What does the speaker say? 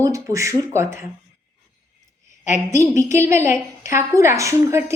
পশুর কথা। একদিন বিকেলবেলায় ঠাকুর আসন ঘর।